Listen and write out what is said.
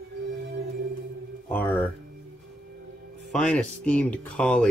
Our fine esteemed colleague.